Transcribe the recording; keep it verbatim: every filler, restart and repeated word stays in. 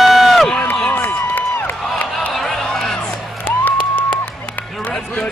One point. Oh no, the Red Hornets. The Red That's good.